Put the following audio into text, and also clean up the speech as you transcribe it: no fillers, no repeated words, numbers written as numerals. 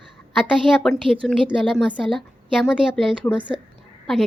आता हे आपण ठेचून घेतलेला मसाला यामध्ये आपल्याला थोडंसं पाणी.